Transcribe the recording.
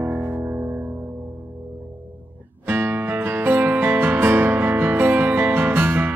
(no speech)